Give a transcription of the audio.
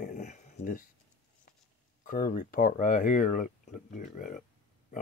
And this curvy part right here look good right up.